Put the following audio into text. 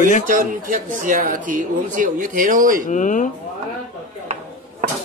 Chân thiệt dìa thì uống rượu như thế thôi. Ừ.